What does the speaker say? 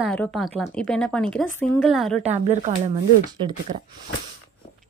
ஆரோ பார்க்கலாம். இப்போ என்ன பண்ணிக்கிறேன், சிங்கிள் ஆரோ டேப்லர் காலம் வந்து வச்சு எடுத்துக்கிறேன்.